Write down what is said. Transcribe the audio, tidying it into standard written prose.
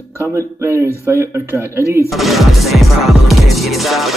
Comment whether it's fire or trash. I think it's The same problem, can't get stopped.